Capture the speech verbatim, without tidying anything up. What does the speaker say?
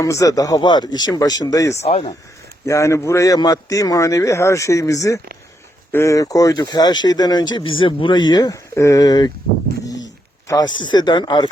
Daha var. İşin başındayız. Aynen. Yani buraya maddi manevi her şeyimizi e, koyduk. Her şeyden önce bize burayı e, tahsis eden.